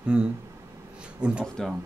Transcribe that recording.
Und auch da.